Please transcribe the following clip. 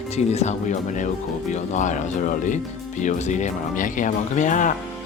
ထီလေးဆောင်းပြီးတော့မနေ့ကိုခိုးပြီးတော့သွားရတော့ဆိုတော့လေဗီဒီယိုစီထဲမှာတော့မြိုက်ခဲ့ရပါခင်ဗျာ။